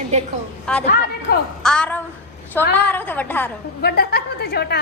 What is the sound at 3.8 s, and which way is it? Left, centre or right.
Speech, left.